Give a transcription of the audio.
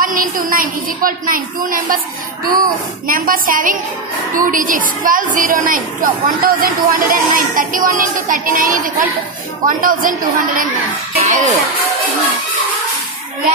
1 into 9 is equal to 9. Two numbers having two digits. 1209, 1209. 31 into 39 is equal to 1209.